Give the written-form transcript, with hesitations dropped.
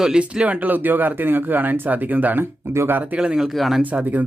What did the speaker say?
ലിസ്റ്റിൽ വേണ്ടിയിട്ടുള്ള ഉദ്യോഗാർത്ഥി നിങ്ങൾക്ക് കാണാൻ സാധിക്കുന്നതാണ്. ഉദ്യോഗാർത്ഥികളെ നിങ്ങൾക്ക് കാണാൻ സാധിക്കുന്നത്.